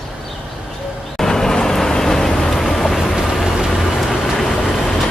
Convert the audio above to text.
(no speech)